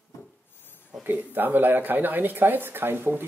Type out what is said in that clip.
Okay, da haben wir leider keine Einigkeit, kein Punkt.